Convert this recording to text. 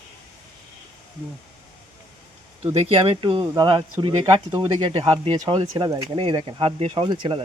তো দেখি আমি একটু দাদা ছুরি দিয়ে কাটছি, তবু দেখি একটা হাত দিয়ে সহজে ছেলা যায় এখানে। এই দেখেন, হাত দিয়ে সহজে ছেলা যায়।